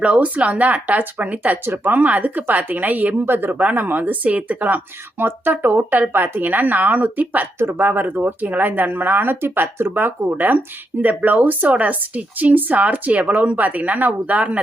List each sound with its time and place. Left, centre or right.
0.0 s speech: right
1.6 s speech: right
3.5 s speech: right
5.2 s speech: right